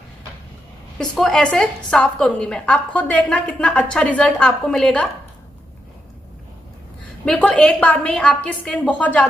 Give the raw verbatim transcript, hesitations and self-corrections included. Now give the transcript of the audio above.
इसको ऐसे साफ करूंगी मैं। आप खुद देखना कितना अच्छा रिजल्ट आपको मिलेगा। बिल्कुल एक बार में ही आपकी स्किन बहुत ज्यादा।